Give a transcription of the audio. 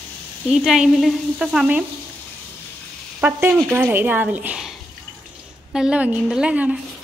ഈ ടൈമിൽ ഇപ്പം സമയം 10:45 രാവിലെ. നല്ല ഭംഗിയുണ്ടല്ലേ കാണാൻ.